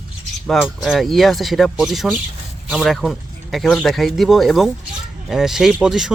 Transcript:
বা ইয়ে আছে সেটা পজিশন আমরা এখন একেবারে দেখাই দিব এবং সেই পজিশন।